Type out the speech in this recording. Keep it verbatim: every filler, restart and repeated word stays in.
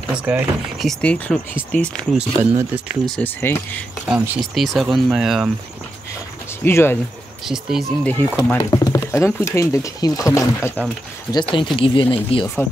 This guy, he stays close. He stays close, but not as close as her. Um, she stays around my um. Usually, she stays in the heel command. I don't put her in the heel command, but um, I'm just trying to give you an idea of how.